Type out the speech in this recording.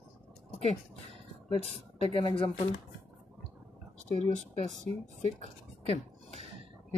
Okay, let's take an example. Stereospecific. Okay,